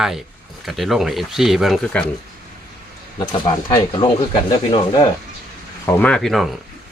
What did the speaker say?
ก็ได้ลงให้ FC เบิ่งคือกัน รัฐบาลไทยก็ลงคือกันเด้อพี่น้องเด้อ เข้ามาพี่น้อง